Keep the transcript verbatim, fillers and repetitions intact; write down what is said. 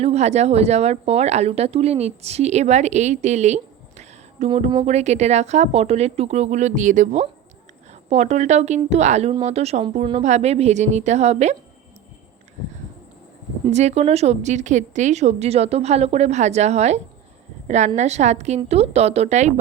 আলু ভাজা হয়ে যাওয়ার পর আলুটা তুলে নিচ্ছি। এবার এই তেলেই ডুমো ডুমো করে কেটে রাখা পটলের টুকরোগুলো দিয়ে দেব। পটলটাও কিন্তু আলুর মতো সম্পূর্ণভাবে ভেজে নিতে হবে। যে কোনো সবজির ক্ষেত্রেই সবজি যত ভালো করে ভাজা হয়, রান্নার স্বাদ কিন্তু ততটাই।